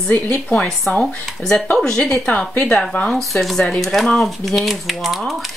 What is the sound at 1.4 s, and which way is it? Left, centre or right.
Speech, left.